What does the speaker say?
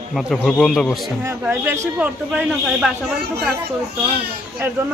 মাত্র 4 পর্যন্ত পড়ছেন? হ্যাঁ ভাই, বেশি পড়তে পারি না ভাই, বাসা বাড়ি তো কাজ করি তো, এর জন্য।